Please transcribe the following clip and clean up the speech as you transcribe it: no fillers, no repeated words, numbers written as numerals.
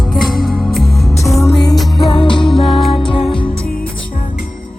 กัน เธอมีใครมาแทนที่ฉัน